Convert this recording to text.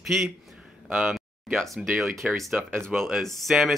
Got some daily carry stuff as well as Samus.